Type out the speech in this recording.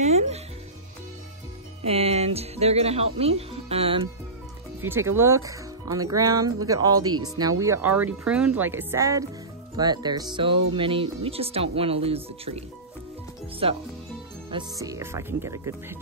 In, and they're gonna help me. If you take a look on the ground, look at all these. Now we are already pruned, like I said, but there's so many. We just don't want to lose the tree. So let's see if I can get a good picture.